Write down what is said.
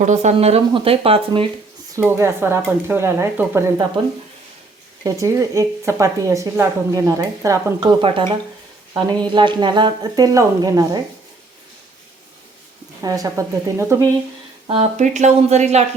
थोडासा नरम होतं आहे, 5 मिनिट स्लो गॅसवर आपण ठेवलेला आहे. तोपर्यंत आपण ह्याची एक चपाती अशी लाटून घेणार आहे. तर आपण पोळपाटाला आणि लाटण्याला तेल लावून घेणार आहे. अशा पद्धतीनं तुम्ही पीठ लावून जरी लाटलं.